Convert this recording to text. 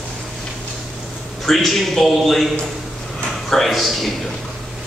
Preaching boldly Christ's kingdom.